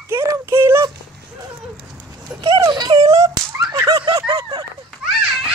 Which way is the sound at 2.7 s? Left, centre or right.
Right.